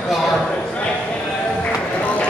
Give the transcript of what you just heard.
Car.